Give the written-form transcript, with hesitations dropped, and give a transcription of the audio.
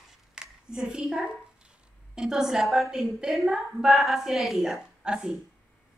Si se fijan, entonces la parte interna va hacia la herida, así.